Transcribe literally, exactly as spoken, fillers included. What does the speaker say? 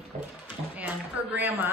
And her grandma.